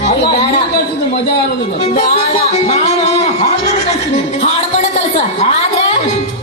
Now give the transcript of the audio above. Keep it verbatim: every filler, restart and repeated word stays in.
ಬೇಡ. ಅಲ್ಲ, ನೀನ್ ಕಲ್ಸಿದ್ರೆ ಮಜಾ ಆಗೋದಿಲ್ಲ. ಬೇಡ. ನಾನು ಹಾಡು ಕಲ್ಸ್ತೀನಿ. ಹಾಡ್ಕೊಂಡ ಕಲ್ಸ, ಆದ್ರೆ.